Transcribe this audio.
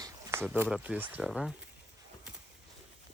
Za dobra tu jest trawa.